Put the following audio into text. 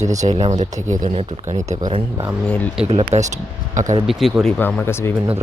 যদি চাইলে আমাদের থেকে এই ধরনের টোটকা নিতে পারেন, বা আমি এগুলো পেস্ট আকারে বিক্রি করি, বা আমার কাছে বিভিন্ন।